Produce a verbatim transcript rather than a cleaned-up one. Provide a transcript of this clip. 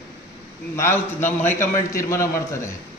ನಾವು ನಮ್ಮ ಹೈಕಮಾಂಡ್ ತೀರ್ಮಾನ ಮಾಡ್ತಾರೆ.